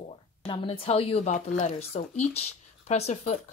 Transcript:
And I'm going to tell you about the letters. So each presser foot